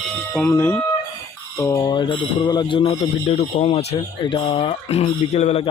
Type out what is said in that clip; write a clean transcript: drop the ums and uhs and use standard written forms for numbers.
কম নেই। তো এটা দুপুরবেলার জন্য তো ভিড়টা একটু কম আছে, এটা বিকেলবেলাকে।